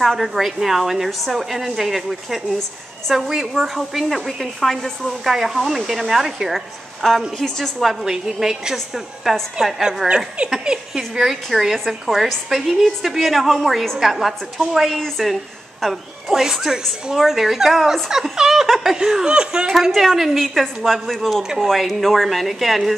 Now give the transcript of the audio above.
Crowded right now, and they're so inundated with kittens. So we're hoping that we can find this little guy a home and get him out of here. He's just lovely. He'd make just the best pet ever. He's very curious, of course, but he needs to be in a home where he's got lots of toys and a place to explore. There he goes. Come down and meet this lovely little boy, Norman. Again, his